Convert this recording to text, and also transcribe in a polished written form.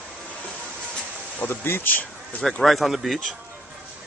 Or the beach is like right on the beach.